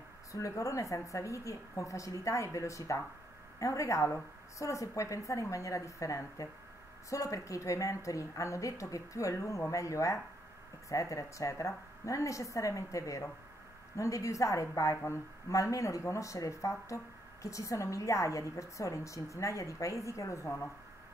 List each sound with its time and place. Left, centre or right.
0.3 s a woman's voice: left